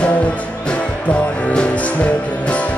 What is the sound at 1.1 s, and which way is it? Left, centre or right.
Music, centre.